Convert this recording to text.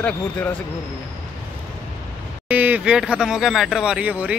घूर तेरा से घूर रही है। वेट खत्म हो गया, मेट्रो आ रही है बोरी।